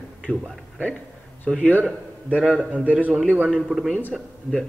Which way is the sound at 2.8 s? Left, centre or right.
Right.